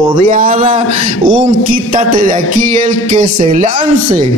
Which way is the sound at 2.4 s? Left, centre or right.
Left.